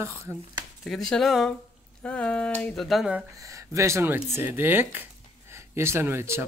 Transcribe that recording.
תגידי שלום. היי, זאת דנה. ויש לנו את צדק, יש לנו את.